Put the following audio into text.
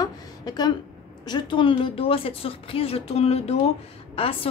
Et comme je tourne le dos à cette surprise, je tourne le dos à ce